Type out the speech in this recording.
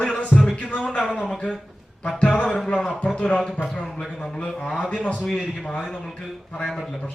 കിടന്ന് ശ്രമിക്കുന്നത് കൊണ്ടാണ് നമുക്ക് പറ്റാതെ വരുമ്പോഴാണ് അപ്പുറത്ത് ഒരാൾക്ക് പറ്റണമെമ്പോഴേക്ക് നമ്മൾ ആദ്യം അസൂയായിരിക്കും, ആദ്യം നമ്മൾക്ക് പറയാൻ പറ്റില്ല. പക്ഷെ.